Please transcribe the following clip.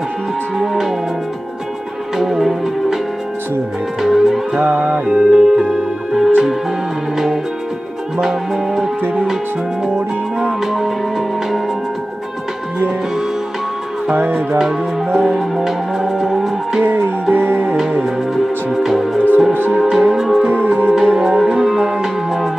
必要。冷たい態度で自分を守ってるつもりなの。 Yeah。変えられないものを受け入れ、力、そして受け入れられないもの。